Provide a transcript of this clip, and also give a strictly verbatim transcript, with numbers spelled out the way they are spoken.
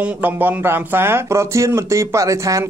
តំបន់រ៉ាមសា ប្រធានមន្ទីរបរិស្ថាន។